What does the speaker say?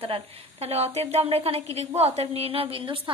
তাহলে অতএব আমরা এখানে কি লিখবো? অতএব নির্ণয় বিন্দুর স্থান।